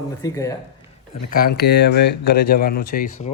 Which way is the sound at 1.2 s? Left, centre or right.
Left.